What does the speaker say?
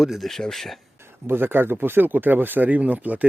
Буде дешевше. Бо за кожну посилку треба все рівно платити.